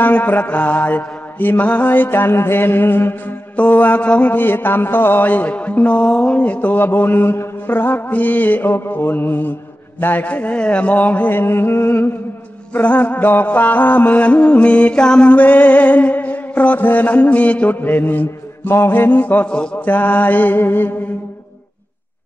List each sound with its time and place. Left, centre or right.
0.0 s mantra: left
3.5 s music: left
6.4 s mantra: left
9.9 s music: left
12.7 s music: left
18.8 s mantra: left
19.5 s mantra: centre
19.9 s mantra: left